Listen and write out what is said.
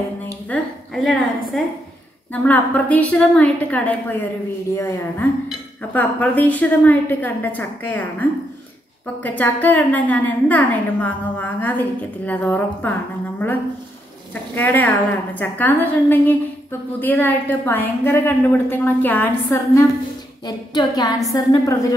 ഇത് അല്ലടാ അനസേ, നമ്മൾ അപ്രതീക്ഷിതമായിട്ട് കടയിൽ പോയ ഒരു വീഡിയോയാണ്. അപ്പോൾ അപ്രതീക്ഷിതമായിട്ട് കണ്ട ചക്കയാണ്. അപ്പോൾ ചക്ക കണ്ടാൽ ഞാൻ എന്താണേലും വാങ്ങാതിരിക്കത്തില്ല, അത് ഉറപ്പാണ്. നമ്മൾ ചക്കയുടെ ആളാണ്. ചക്ക എന്ന് വെച്ചിട്ടുണ്ടെങ്കിൽ ഇപ്പോൾ പുതിയതായിട്ട് ഭയങ്കര കണ്ടുപിടുത്തങ്ങൾ, ക്യാൻസറിന് പ്രതിരോധ.